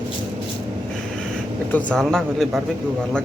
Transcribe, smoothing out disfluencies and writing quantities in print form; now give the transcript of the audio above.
একটু ঝাল না হলে বারবিকিউ ভালো লাগে।